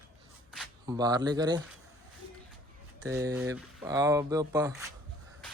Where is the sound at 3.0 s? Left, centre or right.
Centre.